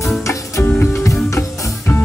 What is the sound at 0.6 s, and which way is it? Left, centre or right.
Music, left.